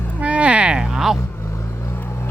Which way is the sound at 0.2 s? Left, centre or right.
Right.